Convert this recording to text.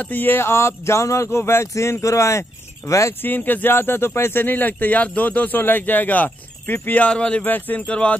ये आप जानवर को वैक्सीन करवाएं, वैक्सीन के ज्यादा तो पैसे नहीं लगते यार, 200-200 लग जाएगा। PPR वाली वैक्सीन करवा।